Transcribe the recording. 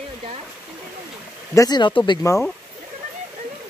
Dasi na tubig mo?